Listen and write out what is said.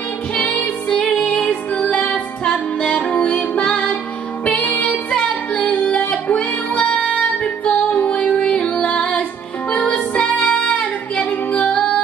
In case it is the last time that we might be exactly like we were before we realized we were sad of getting old.